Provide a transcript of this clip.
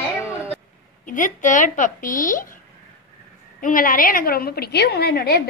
இது third puppy. இவங்க எல்லாரையும் எனக்கு ரொம்ப பிடிக்கும். இவங்க என்னுடைய.